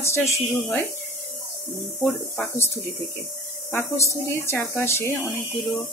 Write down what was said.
কাজটা শুরু হয় পাকস্থলী থেকে। পাকস্থলীর চারপাশে অনেকগুলো